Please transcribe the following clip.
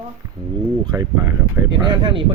โอ้ไข่ปลาครับไข่ปลา เฮ็ดงานทางนี้